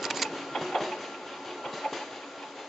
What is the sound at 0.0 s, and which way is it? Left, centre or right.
Printer, centre.